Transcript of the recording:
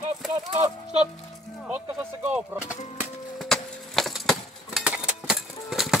Stop, stop, stop, stop! Potkaise se GoPro.